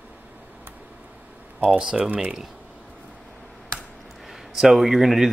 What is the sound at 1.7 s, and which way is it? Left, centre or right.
Speech, right.